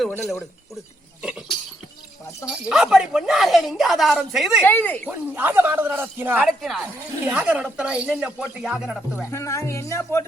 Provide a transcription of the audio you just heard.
ஒண்ணு இல்ல, விடு, விடு. அப்படி பொன்னாலே லிங்காதாரம் செய்து பொன் யாகமானது நடத்தினார். நடத்தினார். நீ யாகம் நடத்தினா என்னென்ன போட்டு யாகம் நடத்துவேன்? நாங்க என்ன போட்டு?